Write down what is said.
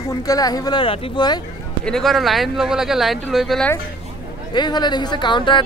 সোনকালে আহি পেলাই ৰাতিপুৱাই এনেকুৱা এটা লাইন ল'ব লাগে। লাইনটো লৈ পেলাই এইফালে দেখিছে কাউণ্টাৰ।